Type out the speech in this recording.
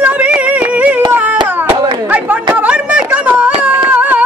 La vida, ay, por no verme.